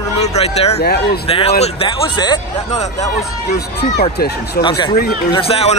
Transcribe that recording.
Removed right there. That was one. That was it? That was, there's two partitions. So there's three. There's that one.